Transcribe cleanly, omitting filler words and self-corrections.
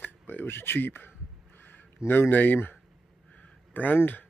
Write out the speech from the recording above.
But it was a cheap, no-name brand.